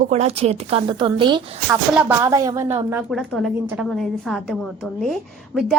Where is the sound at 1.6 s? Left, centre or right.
Centre.